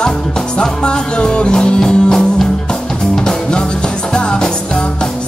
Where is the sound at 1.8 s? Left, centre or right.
Centre.